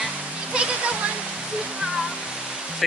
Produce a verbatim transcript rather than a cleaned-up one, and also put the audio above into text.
Take a good one tomorrow.